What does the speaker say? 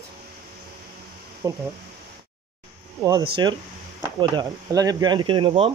وانتهى. وهذا السير وداعا. الآن يبقى عندي كذا نظام.